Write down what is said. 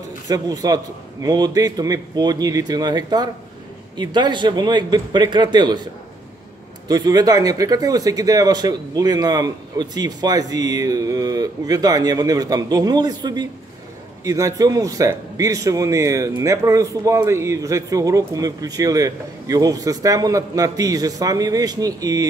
Це був сад молодий, то ми по 1 літрі на гектар. І далі воно якби прекратилося. Тобто увядання прекратилося, які дерева ще були на оцій фазі увядання, вони вже там догнулись собі. І на цьому все. Більше вони не прогресували, і вже цього року ми включили його в систему на тій же самій вишні. І